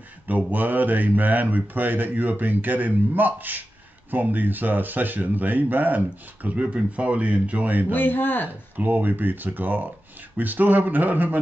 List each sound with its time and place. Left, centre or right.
0.5 s speech: right
7.9 s speech: left
8.7 s speech: right